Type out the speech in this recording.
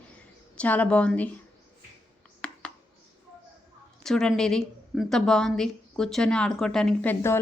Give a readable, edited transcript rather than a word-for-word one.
చాలా బాగుంది. చూడండి, ఇది ఎంత బాగుంది కూర్చొని ఆడుకోవటానికి పెద్దవాళ్ళు.